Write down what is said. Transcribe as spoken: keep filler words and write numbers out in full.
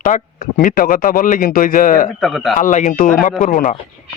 থাক, মিথ্যা কথা বললে কিন্তু ওই যে মিথ্যা কথা। আল্লাহ কিন্তু মাফ করবো না।